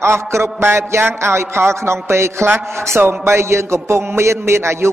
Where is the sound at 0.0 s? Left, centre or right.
Right.